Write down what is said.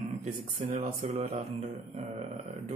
ഫിസിക്സിന്റെ ക്ലാസ്സുകൾ വരാറുണ്ട്.